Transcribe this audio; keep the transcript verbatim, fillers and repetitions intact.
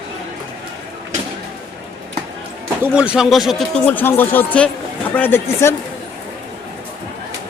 তুমুল সংঘর্ষ হচ্ছে, তুমুল সংঘর্ষ হচ্ছে, আপনারা দেখতেছেন।